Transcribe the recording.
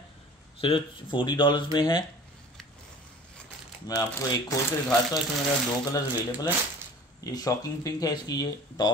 सिर्फ $40 में है। मैं आपको एक खोल के दिखाता हूँ। इसमें मेरा दो कलर अवेलेबल है। ये शॉकिंग पिंक है इसकी, ये टॉप।